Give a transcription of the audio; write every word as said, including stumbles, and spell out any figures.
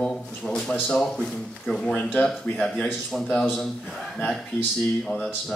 As well as myself. We can go more in depth. We have the ISIS one thousand, Mac, P C, all that stuff.